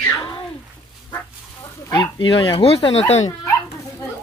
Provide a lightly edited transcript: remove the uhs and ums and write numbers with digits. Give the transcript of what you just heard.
Y doña Justa no está.